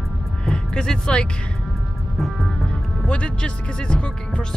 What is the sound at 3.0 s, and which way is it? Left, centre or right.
Speech, centre.